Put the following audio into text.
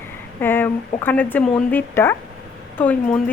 ওখানের যে মন্দিরটা, তো ওই মন্দির।